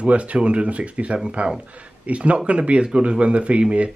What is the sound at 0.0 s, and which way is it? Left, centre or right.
A man's voice, right.